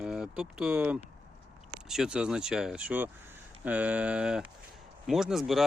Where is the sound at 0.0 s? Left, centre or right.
Centre.